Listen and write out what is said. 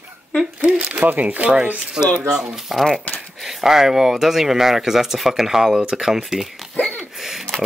Fucking Christ. Oh, you forgot one. I don't. Alright, well, it doesn't even matter because that's the fucking holo to Comfey.